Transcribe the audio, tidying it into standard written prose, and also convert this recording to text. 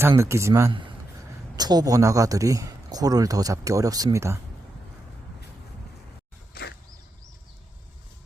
항상 느끼지만 초번화가들이 코를 더 잡기 어렵습니다.